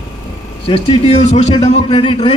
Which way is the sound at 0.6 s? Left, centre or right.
Left.